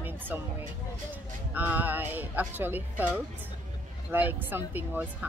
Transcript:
In some way. I actually felt like something was happening.